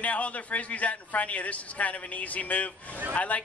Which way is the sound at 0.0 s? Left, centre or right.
Left.